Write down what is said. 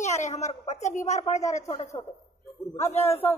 आ रहे, हमारे बच्चे बीमार पड़ जा रहे छोटे छोटे। अब।